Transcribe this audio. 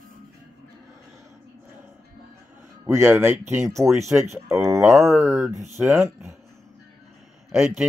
We got an 1846 large cent.